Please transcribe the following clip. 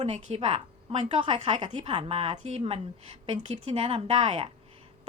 ในคลิปอะมันก็คล้ายๆกับที่ผ่านมาที่มันเป็นคลิปที่แนะนำได้อะ